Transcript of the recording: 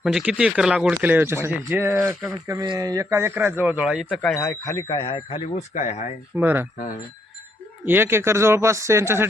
म्हणजे किती एकर लागवड केली आहे याच्यासाठी? म्हणजे हे कमीत कमी एका एकरात जवळजवळ आहे. इथं काय आहे, खाली काय आहे, खाली ऊस काय आहे. बरं. हा. 1 एकर जवळपास यांच्यासाठी.